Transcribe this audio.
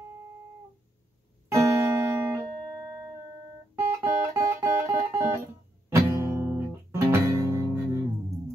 (no speech)